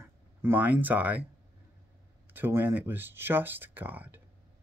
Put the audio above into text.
mind's eye to when it was just God.